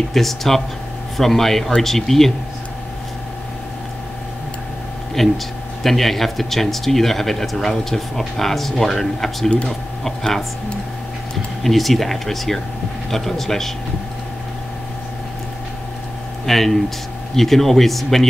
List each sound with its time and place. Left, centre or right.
0.1 s speech: centre
5.2 s speech: centre
11.6 s speech: centre
16.4 s speech: centre